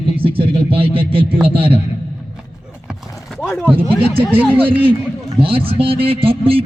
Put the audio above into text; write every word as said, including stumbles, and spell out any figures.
സിക്സറുകൾ പായിക്കാൻ കെൽപ്പുള്ള താരം. ഒരു മികച്ച ഡെലിവറി, ബാറ്റ്സ്മാനെ കംപ്ലീറ്റ്.